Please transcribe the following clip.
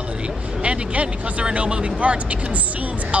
And again, because there are no moving parts, it consumes a